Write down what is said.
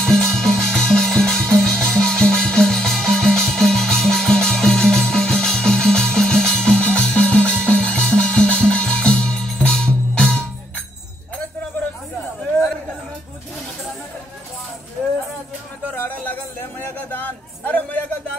अरे सुना बरो अरे कल में दूसरी मकराना कल में अरे में तो राड़ा लगल ले मैया का दान। अरे मैया का दान।